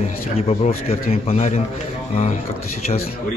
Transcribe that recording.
Сергей Бобровский, Артемий Панарин как-то сейчас